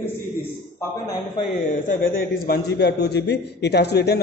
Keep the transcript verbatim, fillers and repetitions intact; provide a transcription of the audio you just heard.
See this. How can I identify uh, sir, whether it is one G B or two G B? It has to return.